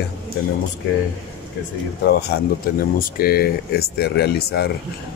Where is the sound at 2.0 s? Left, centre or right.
Left.